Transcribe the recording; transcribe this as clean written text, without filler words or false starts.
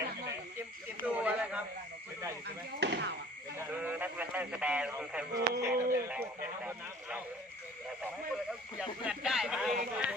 เตรียมตัวแล้วครับ นักเรียนไม่สบาย อยากเพื่อนได้เอง